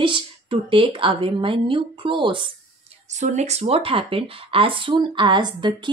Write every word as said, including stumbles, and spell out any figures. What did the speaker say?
To take away my new clothes. So next what happened? As soon as the king